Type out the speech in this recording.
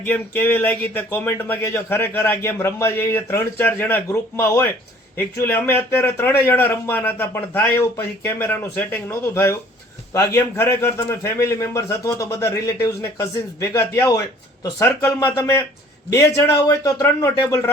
Game કેવી લાગી તે કોમેન્ટમાં કહેજો. ખરેખર આ ગેમ રમવા જેવી છે. ત્રણ ચાર જણા ગ્રુપમાં હોય. એકચ્યુઅલી અમે અત્યારે ત્રણેય જણા રમવાના હતા, પણ થાય એવું પછી કેમેરાનું સેટિંગ નહોતું થયું. તો આ ગેમ ખરેખર તમે ફેમિલી મેમ્બર્સ અથવા તો બધા રિલેટિવ્સ ને કઝિન્સ ભેગા થયા હોય તો સર્કલમાં તમે બે જણા હોય તો ત્રણનો ટેબલ.